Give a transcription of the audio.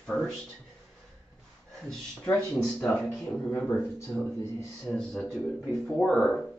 First. The stretching stuff, I can't remember if it says to do it before or